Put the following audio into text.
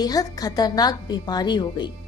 बेहद खतरनाक बीमारी हो गई।